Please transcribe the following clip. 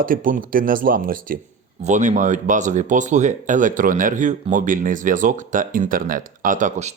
Пункти незламності. Вони мають базові послуги, електроенергію, мобільний зв'язок та інтернет, а також